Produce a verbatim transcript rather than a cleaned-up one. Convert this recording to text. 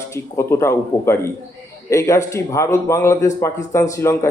গাছটি কতটা উপকারী। এই গাছটি ভারত, বাংলাদেশ, পাকিস্তান, শ্রীলঙ্কা।